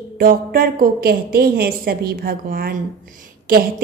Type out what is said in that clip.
Doctor को कहते हैं सभी भगवान। कहते।